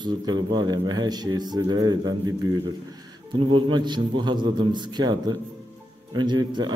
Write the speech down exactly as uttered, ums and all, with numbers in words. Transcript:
Olumsuzlukları bağlayan ve her şeyi size zarar eden bir büyüdür. Bunu bozmak için bu hazırladığımız kağıdı öncelikle